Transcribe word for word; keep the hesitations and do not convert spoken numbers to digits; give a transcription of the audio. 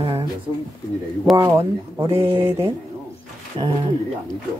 여성분이래 모아온 오래된 어, 보통 일이 아니죠.